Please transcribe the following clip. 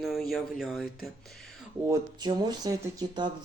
Не уявляєте. От, чому все-таки так?